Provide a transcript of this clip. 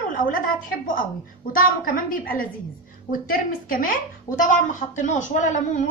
والأولاد هتحبه قوي، وطعمه كمان بيبقى لذيذ، والترمس كمان. وطبعا ما حطيناش ولا ليمون.